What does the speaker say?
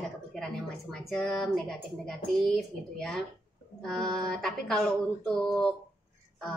Ada kepikiran yang macam-macam, negatif-negatif gitu ya. Tapi kalau untuk